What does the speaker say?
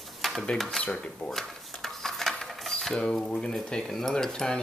the big circuit board. So we're going to take another tiny